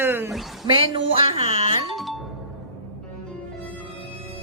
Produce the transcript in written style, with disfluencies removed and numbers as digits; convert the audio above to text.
1เมนูอาหาร